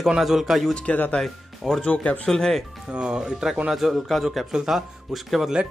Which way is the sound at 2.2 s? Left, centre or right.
Centre.